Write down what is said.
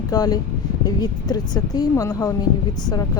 Хінкалі від 30, мангал меню від 40.